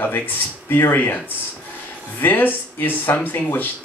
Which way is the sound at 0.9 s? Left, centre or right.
Left.